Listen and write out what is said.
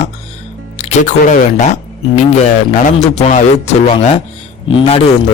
கேட்க கூட வேண்டாம், நீங்கள் நடந்து போனாவே சொல்லுவாங்க. முன்னாடி இருந்த.